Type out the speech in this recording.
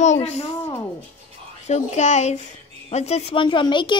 No. So guys, let's just SpongeBob make it.